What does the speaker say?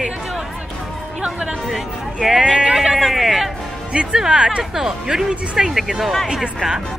日本語だね。イエーイ。実はちょっと寄り道したいんだけど、いいですか？